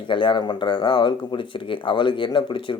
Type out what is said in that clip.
கல்யாணம் பண்ணுறது தான் அவளுக்கு பிடிச்சிருக்கு. அவளுக்கு என்ன பிடிச்சிருக்கு?